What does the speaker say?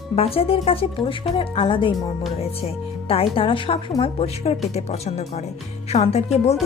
বাচ্চাদের কাছে পুরস্কারের আলাদাই মর্ম রয়েছে, তাই তারা সবসময় পুরস্কার পেতে পছন্দ করে। সন্তানকে বলতে